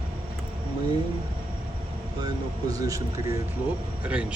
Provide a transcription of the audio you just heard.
Main, line of position, create loop, range.